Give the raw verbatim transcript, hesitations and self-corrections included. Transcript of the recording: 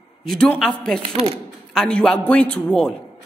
You don't have petrol and you are going to wall.